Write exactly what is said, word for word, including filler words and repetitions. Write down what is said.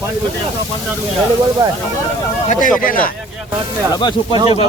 બસ ઉપર છે.